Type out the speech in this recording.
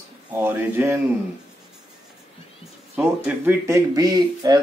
origin. So if we take B as